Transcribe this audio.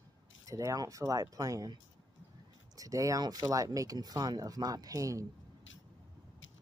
Today I don't feel like playing. Today I don't feel like making fun of my pain.